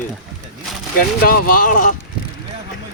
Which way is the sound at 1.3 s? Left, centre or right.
Left.